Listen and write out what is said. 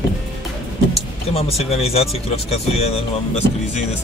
Tutaj mamy sygnalizację, która wskazuje, że mamy bezkolizyjny.